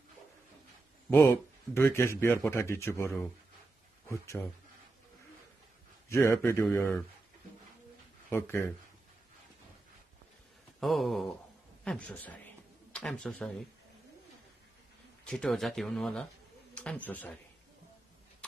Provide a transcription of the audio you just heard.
म दुई case beer पठाइदिन्छु बरु। हुन्छ जी, happy new year. Okay. Oh, I'm so sorry, I'm so sorry. छिटो जाति हुनु होला। I'm so sorry.